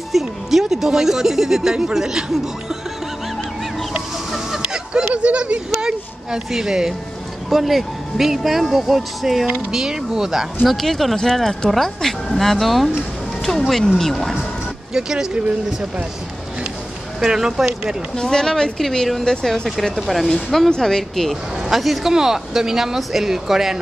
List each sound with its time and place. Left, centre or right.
0.1 s speech: centre
5.1 s speech: right
10.7 s speech: centre
15.0 s speech: centre
17.2 s speech: centre
18.1 s speech: centre